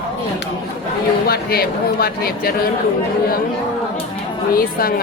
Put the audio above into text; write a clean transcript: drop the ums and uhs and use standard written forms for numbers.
อยู่วัดเทพ หื้อวัดเทพเจริญรุ่งเรือง มีสง่า